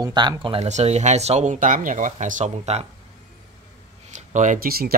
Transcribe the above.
48, con này là series 2648 nha các bác, 2648. Rồi em Chiến xin chào.